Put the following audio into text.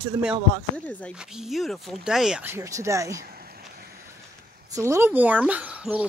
To the mailbox. It is a beautiful day out here today. It's a little warm, a little